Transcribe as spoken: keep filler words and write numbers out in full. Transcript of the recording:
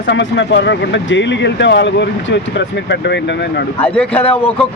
సమస్య మీద పోరాడకుండా జైలుకి వెళ్తే వాళ్ళ గురించి వచ్చి ప్రెస్ మీట్ పెట్టడం ఏంటని నేను అడుగుతున్నాను. అదే కదా, ఒక్కొక్క.